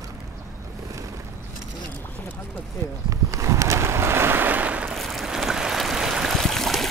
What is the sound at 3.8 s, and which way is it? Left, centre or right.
Boat, right.